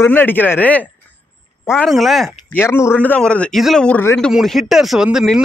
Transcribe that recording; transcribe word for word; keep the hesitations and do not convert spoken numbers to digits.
Run அடிக்கிறாரு பாருங்களேன், இரநூறு ரன்னு தான் வருது. இதில் ஒரு ரெண்டு மூணு ஹிட்டர்ஸ் வந்து நின்று.